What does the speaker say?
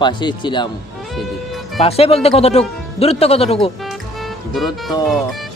পাশেই ছিলাম সেদিন। পাশে বলতে কতটুকু দূরত্ব, কতটুকু দূরত্ব?